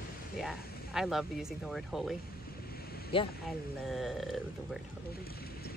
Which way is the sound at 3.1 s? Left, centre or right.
Left.